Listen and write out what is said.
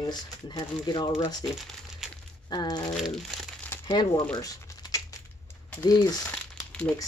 And have them get all rusty. Hand warmers. These make